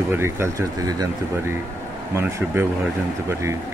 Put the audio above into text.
পারি, কালচার থেকে জানতে পারি, মানুষের ব্যবহার জানতে পারি।